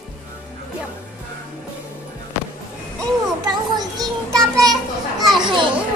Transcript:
เยี่ยม หนูเป็นคนกินกาแฟแต่เห็น